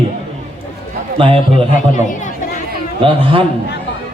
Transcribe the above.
นายอำเภอท่าพนม และท่าน